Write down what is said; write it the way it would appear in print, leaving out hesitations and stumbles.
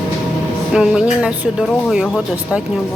Ну, мені на всю дорогу його достатньо було.